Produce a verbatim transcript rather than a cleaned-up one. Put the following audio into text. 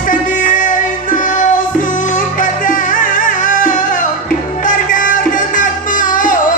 Ey nozik badan.